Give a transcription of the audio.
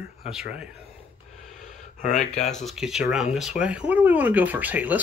That's right. All right, guys, let's get you around this way. Where do we want to go first? Hey, let's